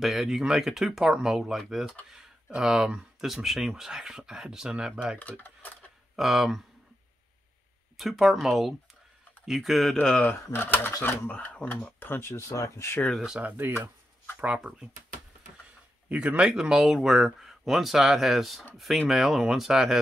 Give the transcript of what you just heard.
Bed. You can make a two-part mold like this. This machine was actually, I had to send that back, but two-part mold. You could, let me grab some of my, one of my punches so I can share this idea properly. You could make the mold where one side has female and one side has